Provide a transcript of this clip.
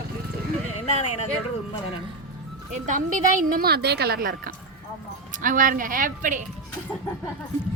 என்ன, நான் சொல்றது உண்மைதானே? என் தம்பி தான் இன்னமும் அதே கலர்ல இருக்கான். அங்க பாருங்க எப்படி.